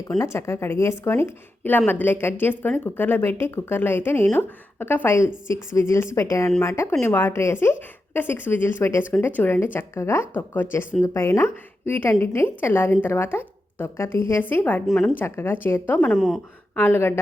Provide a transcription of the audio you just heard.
లేకుండా చక్కగా కడిగేసుకొని ఇలా మధ్యలో కట్ చేసుకొని కుక్కర్లో పెట్టి, కుక్కర్లో అయితే నేను ఒక 5-6 విజిల్స్ పెట్టాను అనమాట. కొన్ని వాటర్ వేసి ఒక 6 విజిల్స్ పెట్టేసుకుంటే చూడండి చక్కగా తొక్క వచ్చేస్తుంది పైన. వీటన్నిటిని చల్లారిన తర్వాత తొక్క తీసేసి వాటిని మనం చక్కగా చేత్తో మనము ఆలుగడ్డ.